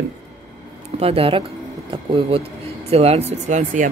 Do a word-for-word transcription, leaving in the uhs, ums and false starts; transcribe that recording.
Подарок. Вот такой вот тиландсию. Тиландсию я